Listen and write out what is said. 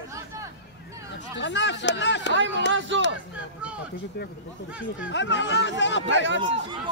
A naše, naše! Ajmo, Lazo! Pa to sam ti rekao da postoji Ajmo, Lazo, opet!